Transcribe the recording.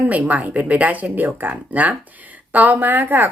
ใหม่ๆ เป็นไปได้เช่นเดียวกันนะ ต่อมาค่ะ